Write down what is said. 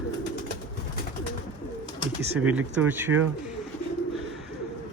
İkisi birlikte uçuyor.